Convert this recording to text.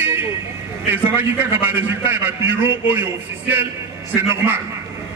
Ezalaki kaka baresultat ya babureau oyo officiel, c'est normal.